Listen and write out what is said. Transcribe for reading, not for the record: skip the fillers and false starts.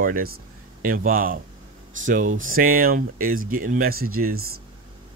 That's involved. So Sam is getting messages.